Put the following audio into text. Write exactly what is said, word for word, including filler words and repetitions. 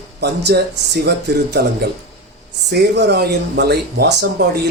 பஞ்ச சிவ திருத்தலங்கள். சேர்வராயன் மலை வாசம்பாடியில்.